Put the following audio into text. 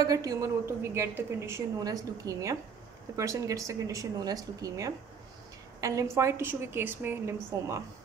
अगर tumour हो तो we get the condition known as leukaemia, the person gets the condition known as leukaemia. And lymphoid tissue के case में lymphoma.